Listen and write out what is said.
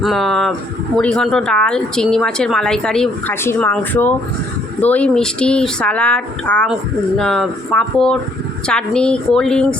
মুড়িঘণ্ট ডাল, চিংড়ি মাছের মালাইকারি, খাসির মাংস, দই, মিষ্টি, স্যালাড, আম, পাঁপড়, চাটনি, কোল্ড ড্রিঙ্কস।